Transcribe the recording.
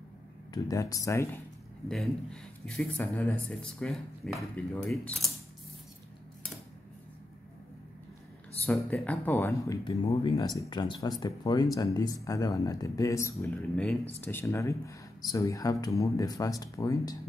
to that side. Then you fix another set square maybe below it. So the upper one will be moving as it transfers the points, and this other one at the base will remain stationary. So we have to move the first point.